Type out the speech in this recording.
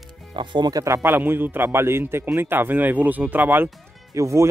Da forma que atrapalha muito o trabalho aí, não tem como nem tá vendo a evolução do trabalho. Eu vou